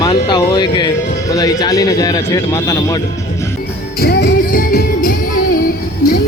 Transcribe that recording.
માનતા હોય કે બધા એ ચાલીને જાય છેઠ માતાના મઢ.